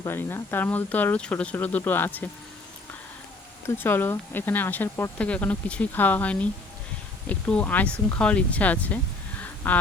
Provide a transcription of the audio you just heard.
পারি না, তার মধ্যে তো আরও ছোটো ছোটো দুটো আছে। তো চলো, এখানে আসার পর থেকে এখনও কিছুই খাওয়া হয়নি, একটু আইসক্রিম খাওয়ার ইচ্ছা আছে।